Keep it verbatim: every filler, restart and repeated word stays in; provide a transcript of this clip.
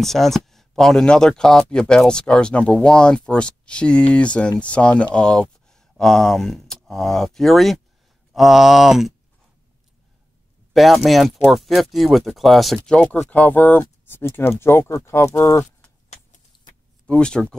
cents. Found another copy of Battle Scars number one, First Cheese and Son of um, uh, Fury. Um, Batman four fifty with the classic Joker cover. Speaking of Joker cover, Booster